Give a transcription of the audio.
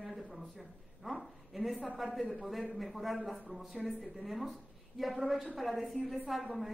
De promoción, ¿no? En esta parte de poder mejorar las promociones que tenemos. Y aprovecho para decirles algo, maestro.